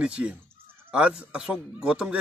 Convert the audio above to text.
चाहिए। आज अशोक गौतम।